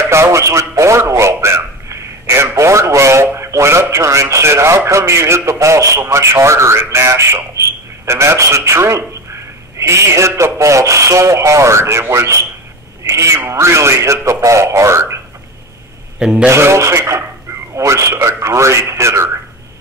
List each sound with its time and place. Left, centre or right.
0.1 s a man's voice: right
16.2 s a man's voice: centre
16.4 s speech: right